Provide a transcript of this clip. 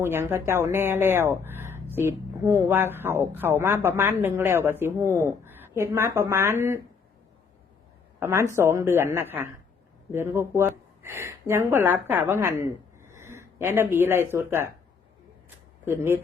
หยังเขาเจ้าแน่แล้ว สิฮู้ว่าเขาเข้ามาประมาณหนึ่งแล้วก็สิฮู้เฮ็ดมาประมาณ 2 เดือนนะคะ เดือนกว่าๆยังบ่หลับค่ะ ว่างั้น ยายนาบีไลฟ์สดก็ ขึ้นเว